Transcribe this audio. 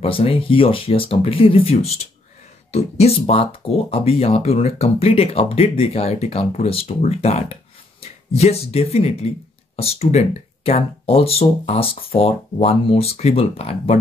Person है, he or she has completely refused. तो इस बात को अभी यहाँ पे उन्होंने कंप्लीट एक अपडेट देकर IIT Kanpur has told that yes, definitely a student can also ask for one more scribble pad, but